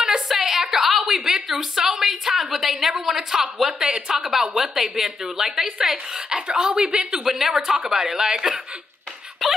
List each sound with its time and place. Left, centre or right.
0.3 s a sound: centre
4.1 s a woman's voice: centre
6.3 s a woman's voice: right
7.3 s a woman's voice: centre